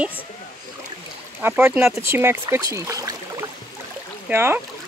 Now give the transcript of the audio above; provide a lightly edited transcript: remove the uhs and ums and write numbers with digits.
A pojď, natočíme, jak skočíš. Jo?